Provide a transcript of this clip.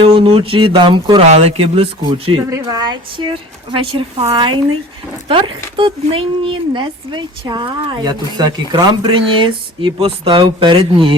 Онучі дам коралики блискучі. Добрий вечір. Вечір файний. Торг тут нині незвичайний. Я тут всякий крам приніс і поставив перед ніс.